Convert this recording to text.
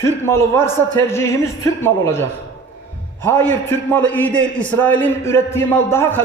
Türk malı varsa tercihimiz Türk malı olacak. Hayır, Türk malı iyi değil, İsrail'in ürettiği mal daha